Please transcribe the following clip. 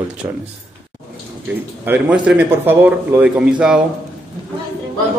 Colchones. Okay. A ver, muéstreme por favor lo decomisado.